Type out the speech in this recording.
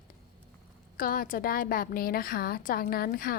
ก็จะได้แบบนี้นะคะ จากนั้นค่ะ